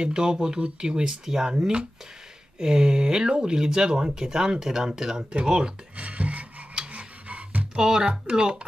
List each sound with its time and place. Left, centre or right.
0.0 s speech: centre
5.9 s filing: right
6.9 s a sound: right
7.7 s speech: centre
8.0 s speech: right